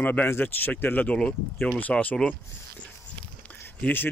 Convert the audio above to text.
Benzer çiçeklerle dolu. Yolun sağa solu. Yeşil.